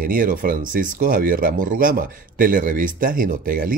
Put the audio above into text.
Ingeniero Francisco Javier Ramos Rugama, Telerevista Jinotega.